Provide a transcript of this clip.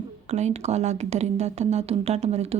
Client ಕಾಲ್ ಆಗಿದ್ದರಿಂದ ತನ್ನ ತುಂಟಾಟ ಮರೆತು.